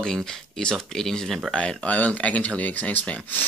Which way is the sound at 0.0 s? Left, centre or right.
Centre.